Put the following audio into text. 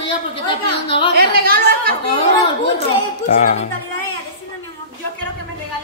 Porque está pidiendo una vaca. El regalo es castigo. Escuche la mentalidad de ella, decirle, mi amor. Yo quiero que me regale.